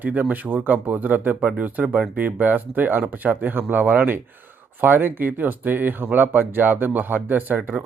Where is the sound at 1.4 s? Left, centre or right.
Centre.